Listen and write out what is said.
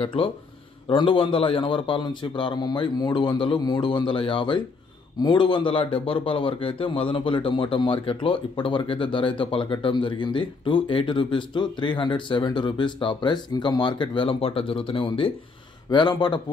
మార్కెట్లో 280 రూపాయల నుంచి ప్రారంభమై 300, 350, 370 రూపాయల వరకు అయితే మదనపల్లి టమోటా మార్కెట్లో ఇప్పటి వరకు అయితే ధర అయితే పలకటం జరిగింది. 280 rupees to 370 rupees top price. ఇంకా మార్కెట్ వేలంపాట జరుగుతూనే ఉంది. వేలంపాట.